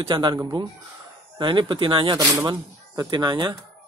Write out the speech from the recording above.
Jantan gembung. Nah, ini betinanya teman-teman, betinanya.